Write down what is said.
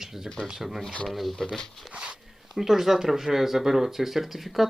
З якої все одно нічого не випаде. Ну тож завтра вже заберу цей сертифікат.